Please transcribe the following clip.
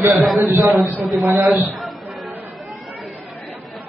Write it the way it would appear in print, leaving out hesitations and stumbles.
J'avais déjà rendu son témoignage.